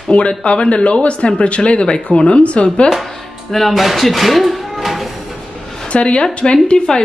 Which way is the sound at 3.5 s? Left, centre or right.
Centre.